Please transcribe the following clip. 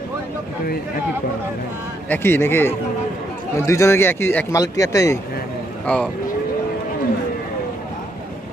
একই নাকি? দুইজনের কি একই, এক মালিক কি একটাই? ও।